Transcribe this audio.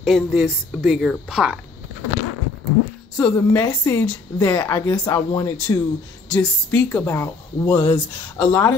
in this bigger pot. So the message that I guess I wanted to just speak about was a lot